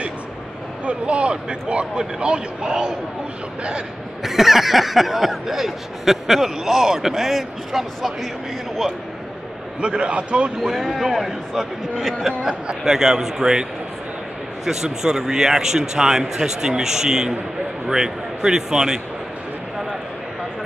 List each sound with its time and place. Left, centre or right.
0.8 s speech: right
4.2 s speech: centre
9.8 s speech: right
10.6 s a man's voice: centre
12.3 s a man's voice: centre